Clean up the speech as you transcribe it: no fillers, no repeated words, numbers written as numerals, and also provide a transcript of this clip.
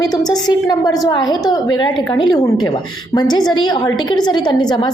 तुमचा seat number जो आहे तो वेगळ्या ठिकाणी लिहून ठेवा, म्हणजे जरी हॉल तिकीट जरी त्यांनी जमा.